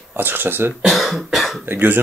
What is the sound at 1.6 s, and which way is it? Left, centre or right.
Speech, right.